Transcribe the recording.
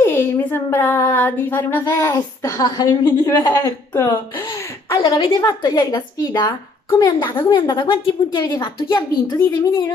Mi sembra di fare una festa e mi diverto. Allora, avete fatto ieri la sfida? Com'è andata? Com'è andata? Quanti punti avete fatto? Chi ha vinto? Ditemi, ditemi.